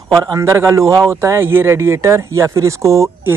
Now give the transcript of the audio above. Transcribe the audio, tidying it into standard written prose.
और अंदर का लोहा होता है ये रेडिएटर, या फिर इसको